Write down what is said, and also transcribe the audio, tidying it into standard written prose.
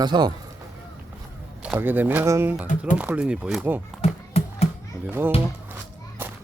가서 가게 되면 트럼폴린이 보이고, 그리고.